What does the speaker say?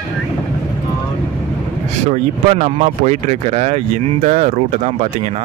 So இப்போ நம்ம போயிட்டுருக்கிற இந்த ரூட்டு தான் பார்த்தீங்கன்னா.